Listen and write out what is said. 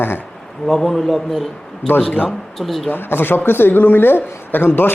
হ্যাঁ। লবণ হলো আপনার 10 গ্রাম। 40 গ্রাম। আচ্ছা, সব কিছু এগুলো মিলে এখন 10।